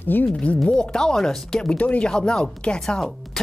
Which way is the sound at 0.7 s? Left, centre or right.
Centre.